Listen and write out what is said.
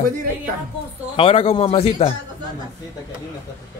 Fue directa. Ahora como mamacita. Mamacita, qué linda está tu.